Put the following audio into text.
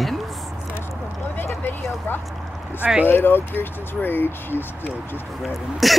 Let me make a video, bro. Despite all Kirsten's rage, she is still just a rat in the